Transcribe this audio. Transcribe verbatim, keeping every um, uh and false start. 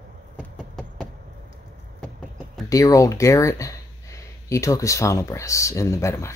Dear old Garrett, he took his final breaths in the bed of my